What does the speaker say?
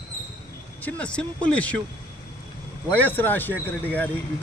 చిన్న simple issue, YS Rajasekhara Reddy గారి.